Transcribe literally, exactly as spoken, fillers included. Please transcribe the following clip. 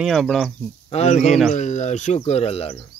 नहीं अपना जिंदगी ना। अल्हम्दुलिल्लाह, शुक्र अल्लाह ना।